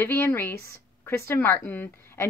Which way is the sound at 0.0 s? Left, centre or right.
Left.